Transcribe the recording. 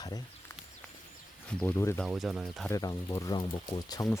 다래? 뭐 노래 나오잖아요. 다래랑 머루랑 먹고